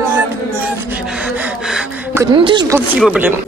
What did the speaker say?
Кать, ну ты же платила, блин.